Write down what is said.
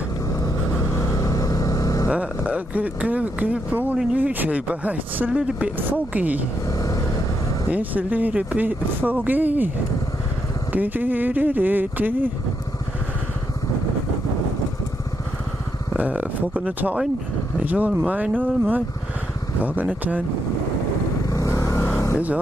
Good morning, YouTube. It's a little bit foggy. It's a little bit foggy. Do, do, do, do, do. Fog on the Tyne is all mine, all mine. Fog on the Tyne is all.